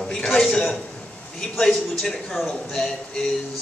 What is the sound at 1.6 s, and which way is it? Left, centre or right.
A man's voice, centre.